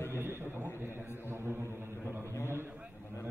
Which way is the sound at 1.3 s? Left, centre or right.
Right.